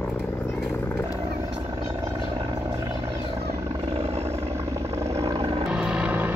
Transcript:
(no speech)